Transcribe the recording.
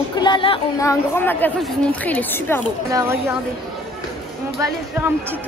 Donc là, on a un grand magasin, je vais vous montrer, il est super beau. Là, regardez. On va aller faire un petit tour.